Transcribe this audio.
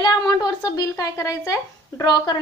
अमाऊंटवरचं bill काय करायचं आहे? ड्रॉ.